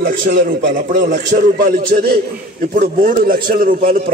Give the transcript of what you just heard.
లక్షల రూపాయలు. అప్పుడు 1,00,000 రూపాయలు ఇచ్చేది, ఇప్పుడు 3 లక్షల రూపాయలు.